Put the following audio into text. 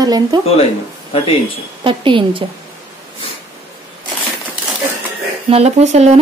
Length 2 line 30 inch. 30 inch. నల్ల పూసల్లోనే.